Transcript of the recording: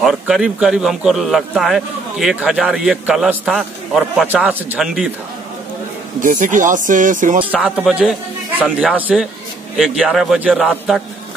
और करीब करीब हमको लगता है कि 1001 कलश था और 50 झंडी था। जैसे कि आज से श्रीमद 7 बजे संध्या से 11 बजे रात तक।